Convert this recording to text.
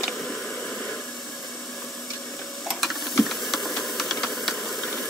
(no speech)